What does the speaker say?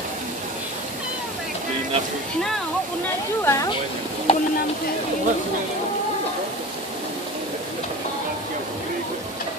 Now, unajua kuna mtu.